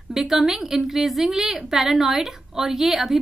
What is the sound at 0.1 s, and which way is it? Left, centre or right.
A woman's voice, centre.